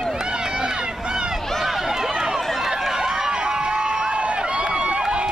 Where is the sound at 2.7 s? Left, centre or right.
Centre.